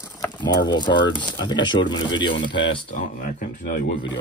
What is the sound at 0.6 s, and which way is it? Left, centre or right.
Speech, centre.